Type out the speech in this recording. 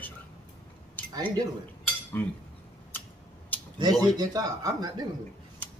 I ain't dealing with it. That's it, that's all. I'm not dealing with it.